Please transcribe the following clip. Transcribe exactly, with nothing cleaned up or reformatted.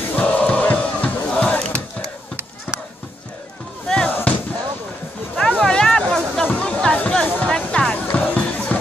Mamo, ja sam puta to spektakl.